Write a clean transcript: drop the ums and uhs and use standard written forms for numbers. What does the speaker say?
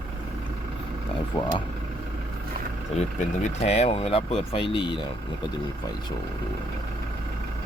ซ้ายขวา สวิตช์เป็นสวิตช์แท้ผมเวลาเปิดไฟหรี่นะมันก็จะมีไฟโชว์ดูนะ